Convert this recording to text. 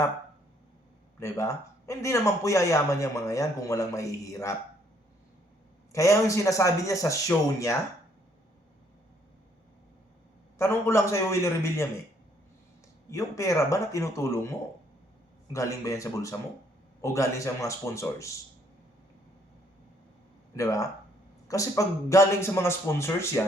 'Di ba? Hindi naman po yayaman yung mga yan kung walang mahihirap. Kaya yung sinasabi niya sa show niya, tanong ko lang sa'yo, Willie Revillame, yung pera ba na tinutulong mo, galing ba yan sa bulsa mo? O galing sa mga sponsors? Di ba? Kasi pag galing sa mga sponsors yan,